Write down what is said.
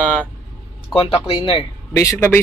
Contact cleaner. Basic na basic.